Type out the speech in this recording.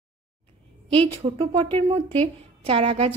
এই ছোট পটের মধ্যে চারা গাছ।